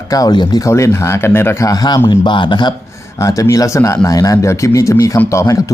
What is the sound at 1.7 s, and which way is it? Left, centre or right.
Speech, left.